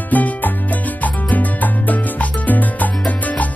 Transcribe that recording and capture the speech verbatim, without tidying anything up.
(no speech)